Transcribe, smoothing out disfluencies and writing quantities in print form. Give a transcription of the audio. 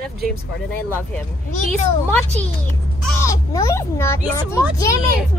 Of James Corden. I love him. He's Me too. Mochi. No, he's not. He's mochi. Jimin's.